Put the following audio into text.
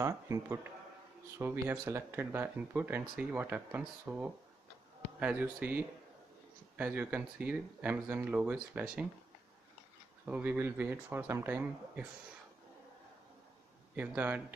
Input. So we have selected the input and see what happens. So as you can see, Amazon logo is flashing. So we will wait for some time. If the